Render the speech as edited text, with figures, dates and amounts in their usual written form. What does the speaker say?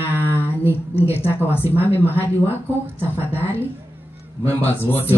Ningetaka wasimame mahali wako tafadhali. Members wote.